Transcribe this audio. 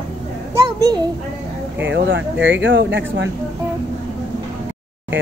No, me. Okay, hold on. There you go. Next one. Okay.